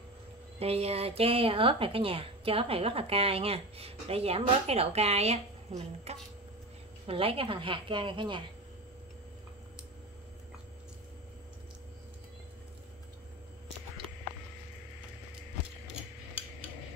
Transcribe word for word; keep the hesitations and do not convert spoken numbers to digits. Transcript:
Đây trái ớt này cả nhà, trái ớt này rất là cay nha. Để giảm bớt cái độ cay á, mình cắt, mình lấy cái phần hạt ra nha cả nhà.